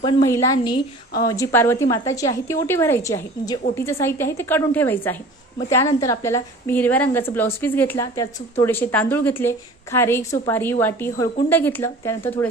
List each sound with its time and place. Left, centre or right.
0.0 s a woman's voice: centre